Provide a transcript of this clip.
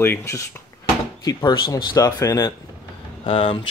Just keep personal stuff in it.